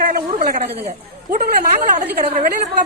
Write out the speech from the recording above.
ஊருக்குள்ள கிடக்குதுங்க. வீட்டுக்குள்ள நாங்களும் அடைஞ்சு கிடக்குறோம். வெளியில போக.